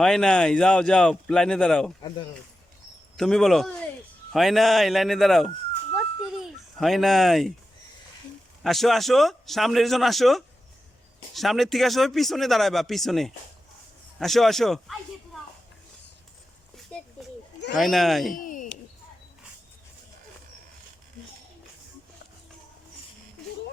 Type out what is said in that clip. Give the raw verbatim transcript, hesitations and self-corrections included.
হয় নাই, যাও যাও, লাইনে দাঁড়াও। তুমি বলো। হয় নাই, লাইনে দাঁড়াও। হয় নাই। আসো আসো, সামনের জন আসো, সামনের থেকে আসো, পিছনে দাঁড়ায় বা পিছনে আসো আসো। হয় নাই।